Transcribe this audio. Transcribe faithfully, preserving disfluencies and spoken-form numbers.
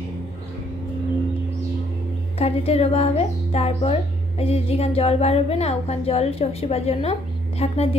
কাটিতে দেওয়া হবে। তারপর ওই যে যেখানে জল বার হবে না, ওখানে জল চষবার জন্য ঢাকনা।